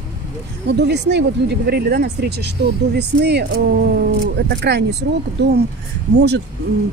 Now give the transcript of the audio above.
Но до весны, вот люди говорили, да, на встрече, что до весны это крайний срок, дом может